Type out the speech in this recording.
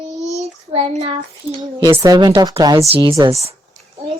Each one of you. A servant of Christ Jesus. A